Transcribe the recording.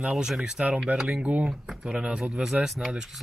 Naložený v starom Berlingu, ktoré nás odveze, snáď ešte.